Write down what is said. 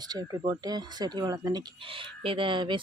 எப்படி போட்டு செடி வளர்ந்த அன்றைக்கி இதை.